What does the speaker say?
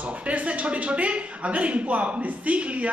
Software हैं छोटे छोटे, अगर इनको आपने सीख लिया।